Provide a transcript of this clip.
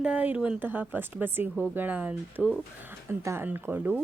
ಇರುವಂತಹ ಫಸ್ಟ್ ಬಸ್ಸಿಗೆ ಹೋಗೋಣ ಅಂತ ಅಂದ್ಕೊಂಡು.